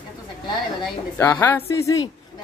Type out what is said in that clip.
Esto se aclare, ¿verdad? Ajá, sí, sí.